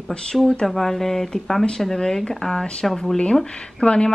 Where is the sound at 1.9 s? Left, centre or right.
Centre.